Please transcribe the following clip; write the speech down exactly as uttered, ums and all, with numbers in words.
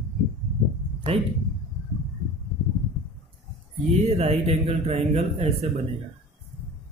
Right. ये right angle triangle ऐसे बनेगा।